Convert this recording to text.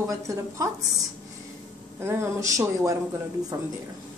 Over to the pots, and then I'm going to show you what I'm going to do from there.